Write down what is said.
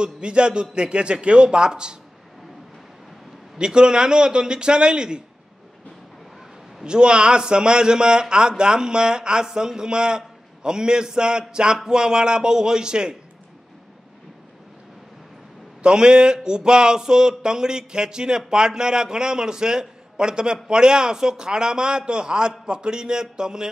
બીજા દૂતને કહે છે, કેવો બાપ છે, દીકરો નાનો હતો, દીક્ષા લઈ લીધી. જો આ સમાજમાં, આ ગામમાં, આ સંઘમાં હંમેશા ચાંપવા વાળા બહુ હોય છે. તમે ઊભા હશો, તંગડી ખેંચીને પાડનારા ઘણા મળશે, પણ તમે પડ્યા હશો ખાડામાં તો હાથ પકડીને તમને.